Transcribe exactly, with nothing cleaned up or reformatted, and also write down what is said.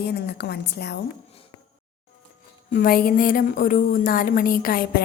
നിങ്ങൾക്ക് മനസ്സിലാവും. വൈകുന്നേരം ഒരു നാല് മണിയൊക്കെ ആയപ്പോഴാണ്.